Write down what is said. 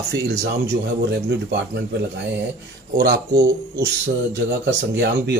काफ़ी इल्ज़ाम जो है वो रेवेन्यू डिपार्टमेंट पे लगाए हैं और आपको उस जगह का संज्ञान भी।